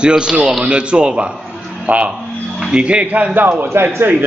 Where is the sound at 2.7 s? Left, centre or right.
Right.